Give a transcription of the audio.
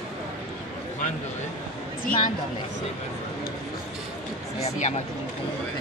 Mandorle? Sì. Mandorle. E abbiamo aggiunto comunque.